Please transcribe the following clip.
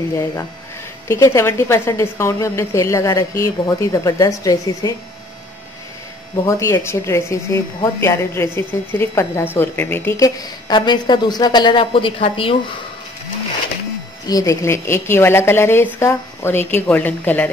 जाएगा, ठीक है। 70% डिस्काउंट में हमने सेल लगा रखी है। बहुत ही ज़बरदस्त ड्रेसेस है, बहुत ही अच्छे ड्रेसेस है, बहुत प्यारे ड्रेसेस हैं, सिर्फ 1500 रुपये में, ठीक है। अब मैं इसका दूसरा कलर आपको दिखाती हूँ। ये देख लें, एक ये वाला कलर है इसका और एक ये गोल्डन कलर है।